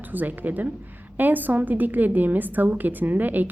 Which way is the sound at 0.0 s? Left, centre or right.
Right.